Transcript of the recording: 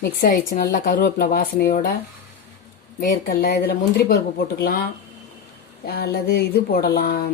Mix ஆயிடுச்சு நல்லா கருவேப்பிலை வாசனையோட வேர்க்கடலை. இதில் முந்திரி பருப்பு போட்டுக்கலாம், அல்லது இது போடலாம்.